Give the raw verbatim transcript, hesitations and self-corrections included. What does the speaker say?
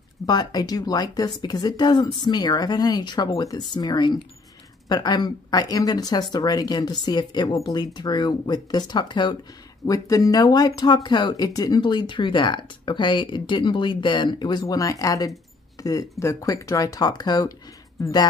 But I do like this because it doesn't smear. I haven't had any trouble with it smearing. But I'm, I am gonna test the red again to see if it will bleed through with this top coat. With the No Wipe top coat, it didn't bleed through that, okay? It didn't bleed then. It was when I added the, the quick dry top coat that